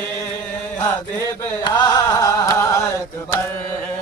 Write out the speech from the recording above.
हबीब या अकबर।